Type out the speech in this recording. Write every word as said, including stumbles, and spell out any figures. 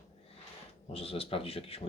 Można sobie sprawdzić w jakichś